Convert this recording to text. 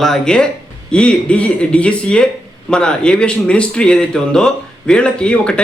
అలాగే ఈ DGCA మన ఏవియేషన్ మినిస్ట్రీ ఏదైతే ఉందో వీళ్ళకి ఒక